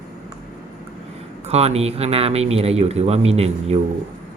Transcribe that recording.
ข้อนี้ข้างหน้าไม่มีอะไรอยู่ถือว่ามี 1 อยู่